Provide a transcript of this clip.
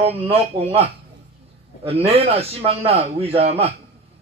Nok ong·a ine na·simangna uijama?